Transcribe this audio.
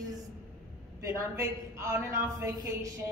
Been on and off vacation.